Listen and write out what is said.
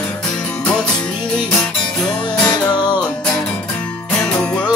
What's really going on in the world?